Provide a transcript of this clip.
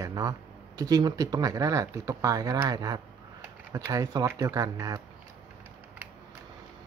เนาะจริงๆมันติดตรงไหนก็ได้แหละ ติดตรงปลายก็ได้นะครับ มาใช้สล็อตเดียวกันนะครับ